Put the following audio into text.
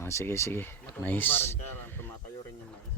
Sige, sige. Mais. Matutumba rin, kaya lang tumatayo rin yung mais.